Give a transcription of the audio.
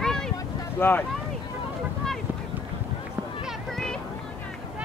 Slide.